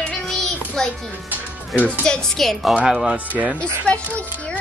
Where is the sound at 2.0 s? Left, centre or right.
Centre.